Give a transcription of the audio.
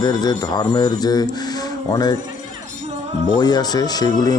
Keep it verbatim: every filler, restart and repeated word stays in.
যে ধর্মের যে অনেক বই আছে সেগুলি।